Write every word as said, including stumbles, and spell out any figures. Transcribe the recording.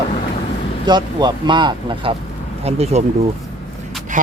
ยอดอวบมากนะครับ ท่านผู้ชมดู